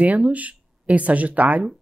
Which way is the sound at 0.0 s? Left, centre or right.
Right.